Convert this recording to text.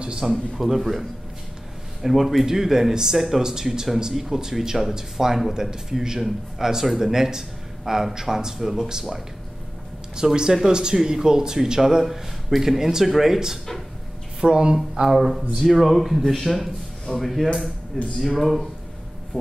To some equilibrium. And what we do then is set those two terms equal to each other to find what that the net transfer looks like. So we set those two equal to each other. We can integrate from our zero condition over here is 0 for